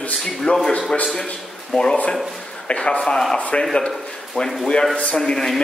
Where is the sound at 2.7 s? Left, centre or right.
Left.